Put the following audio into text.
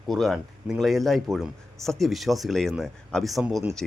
ഖുർആൻ നിങ്ങളെ എല്ലായ്പ്പോഴും സത്യവിശ്വാസികളെ എന്ന് അഭിസംബോധന.